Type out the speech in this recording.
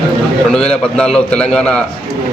2014లో Telangana.